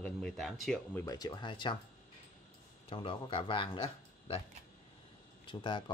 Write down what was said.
Gần 18 triệu, 17 triệu 200. Trong đó có cả vàng nữa. Đây. Chúng ta có.